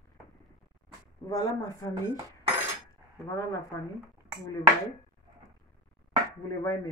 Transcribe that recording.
Voilà ma famille. Voilà la famille. Vous le voyez? Vous le voyez.